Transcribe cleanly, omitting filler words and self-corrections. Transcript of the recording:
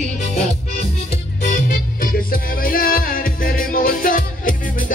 Y que sabe bailar este ritmo gozar y me.